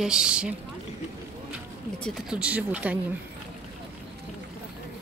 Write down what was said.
Где-то тут живут они.